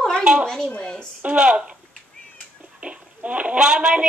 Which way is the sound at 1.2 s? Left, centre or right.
Centre.